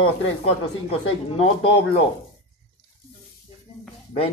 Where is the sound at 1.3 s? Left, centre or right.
Left.